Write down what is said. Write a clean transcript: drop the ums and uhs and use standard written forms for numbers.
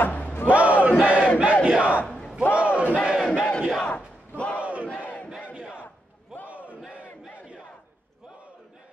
Wolne media! Wolne media!